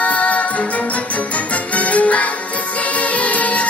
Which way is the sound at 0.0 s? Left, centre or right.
Left.